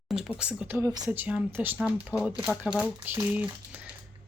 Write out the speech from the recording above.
Lunchboxy gotowe, wsadziłam też nam po dwa kawałki.